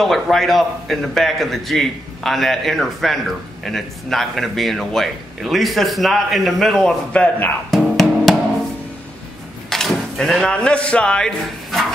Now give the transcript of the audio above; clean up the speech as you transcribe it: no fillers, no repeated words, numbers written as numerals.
It right up in the back of the Jeep on that inner fender, and it's not going to be in the way. At least it's not in the middle of the bed now. And then on this side,